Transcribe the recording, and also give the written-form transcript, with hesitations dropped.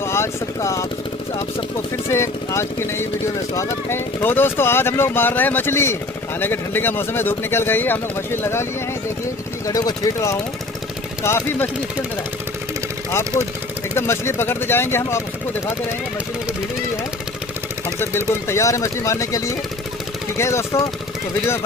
तो आज सबका आप सबको फिर से आज की नई वीडियो में स्वागत है। तो दोस्तों आज हम लोग मार रहे हैं मछली। हालांकि ठंडी का मौसम है, धूप निकल गई है, हम लोग मछली लगा लिए हैं। देखिए इतनी गड्ढों को छीट रहा हूँ, काफ़ी मछली इसके अंदर है। आपको एकदम मछली पकड़ते जाएंगे हम, आप सबको दिखाते रहेंगे। मछली तो भीड़ी हुई है, हम सब बिल्कुल तैयार है मछली मारने के लिए। ठीक है दोस्तों, तो वीडियो में।